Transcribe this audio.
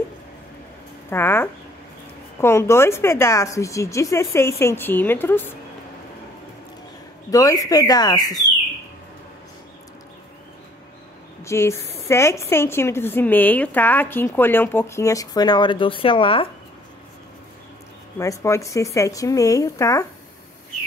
Tá? Com dois pedaços de 16 centímetros, dois pedaços de 7 centímetros e meio, tá? Aqui encolheu um pouquinho, acho que foi na hora de eu selar. Mas pode ser 7,5, tá?